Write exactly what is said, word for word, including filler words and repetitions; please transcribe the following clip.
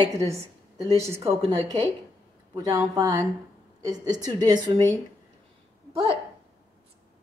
Back to this delicious coconut cake, which I don't find it's, it's too dense for me. But